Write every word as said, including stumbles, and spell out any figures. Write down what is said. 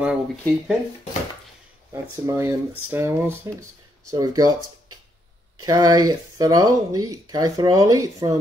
I will be keeping. Add to my um, Star Wars things. So we've got Kai Thrali, Kai Thrali from.